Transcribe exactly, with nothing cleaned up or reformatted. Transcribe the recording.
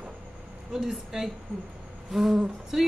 All this egg poop. So you.